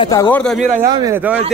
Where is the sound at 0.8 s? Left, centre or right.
Centre.